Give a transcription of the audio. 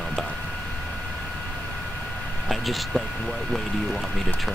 About. I just, like, what way do you want me to turn?